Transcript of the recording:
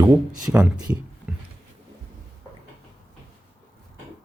그리고 시간 t.